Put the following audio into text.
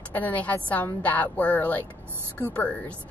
And then they had some that were like scoopers.